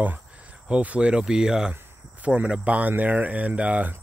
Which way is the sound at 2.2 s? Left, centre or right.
Right.